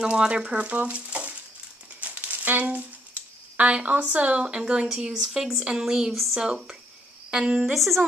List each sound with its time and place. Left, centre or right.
0.0 s speech: centre
2.0 s a sound: right
2.6 s speech: right; by 8.0 s centre